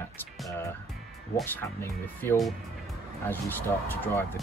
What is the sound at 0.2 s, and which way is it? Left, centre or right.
Speech, centre.